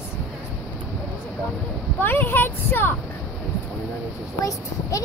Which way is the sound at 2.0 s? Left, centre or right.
Left.